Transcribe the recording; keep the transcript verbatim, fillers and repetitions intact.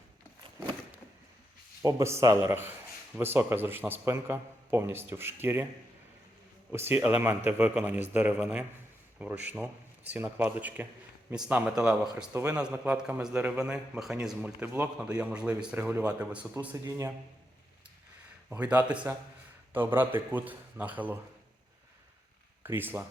По бестселерах: висока зручна спинка, повністю в шкірі. Усі елементи виконані з деревини вручну, всі накладочки. Міцна металева хрестовина з накладками з деревини, механізм мультиблок надає можливість регулювати висоту сидіння, гойдатися та обрати кут нахилу крісла.